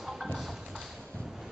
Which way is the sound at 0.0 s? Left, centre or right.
Centre.